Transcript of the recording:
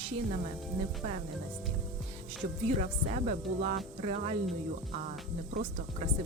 Причинами невпевненості, щоб віра в себе була реальною, а не просто красивим.